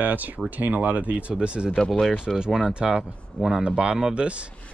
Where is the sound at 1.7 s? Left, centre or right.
Centre.